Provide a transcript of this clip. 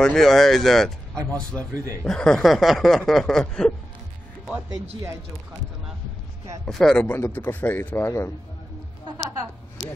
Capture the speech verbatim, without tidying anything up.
Hogy mi a helyzet? I muscle every day. Ott egy gé i. Joe katona. Felrobbantottuk a fejét, vágod?